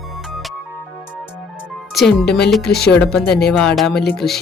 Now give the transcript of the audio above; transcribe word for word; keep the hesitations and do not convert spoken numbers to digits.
ചെണ്ടുമല്ലി കൃഷിയോടൊപ്പം തന്നെ വാടാമല്ലി കൃഷി.